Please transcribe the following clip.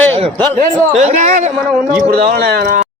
ఇప్పుడు కావాలన్నా.